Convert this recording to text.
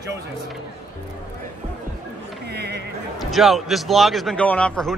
Joe's is. Joe, this vlog has been going on for who